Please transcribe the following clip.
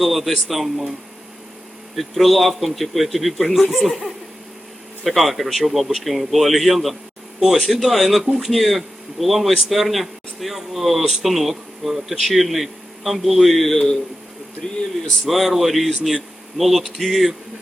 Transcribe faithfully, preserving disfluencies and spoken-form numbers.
Десь там е, під прилавком, типу, і тобі принесла. Така, коротше, у бабушки моєї була легенда. Ось, і да, і на кухні була майстерня, стояв е, станок е, точильний, там були е, дрелі, сверла різні, молотки.